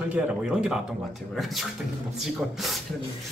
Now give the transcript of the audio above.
설계해라 뭐 이런 게 나왔던 것 같아요. 그래가지고 되게 뭐지 이건.